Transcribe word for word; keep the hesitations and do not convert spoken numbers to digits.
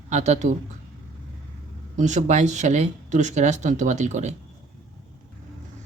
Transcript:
Ataturk উনিশশো বাইশ সালে তুরস্কের রাজতন্ত্র বাতিল করে।